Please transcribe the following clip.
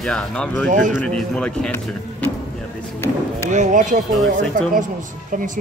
Yeah, not really Dragunity, it's more like cancer. Yeah, basically. Yo, watch out for Artifact Cosmos coming soon.